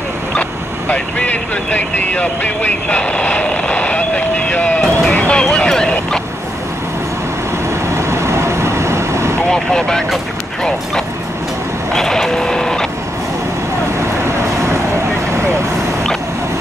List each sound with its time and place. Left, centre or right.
0.4 s speech: left
5.1 s vehicle: left
7.9 s vehicle: right
9.5 s speech: centre
11.9 s printer: centre